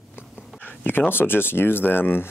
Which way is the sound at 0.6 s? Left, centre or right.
Left.